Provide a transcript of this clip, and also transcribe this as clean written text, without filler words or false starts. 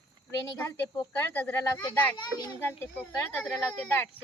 वेणी घालते पोकळ, गजरा लावते दाट. वेणी घालते पोकळ, गजरा लावते दाट.